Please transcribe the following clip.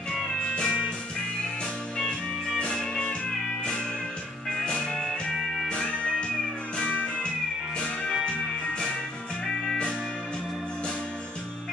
(no speech)